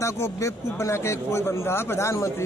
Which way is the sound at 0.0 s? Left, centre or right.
Left.